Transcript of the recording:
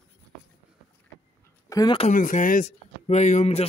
Put in the comments, guys, where you want me to.